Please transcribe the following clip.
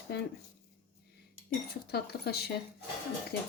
Ben 1,5 tatlı kaşığı ekledim.